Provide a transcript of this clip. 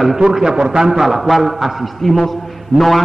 La liturgia, por tanto, a la cual asistimos no